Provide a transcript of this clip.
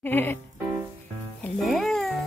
Hello.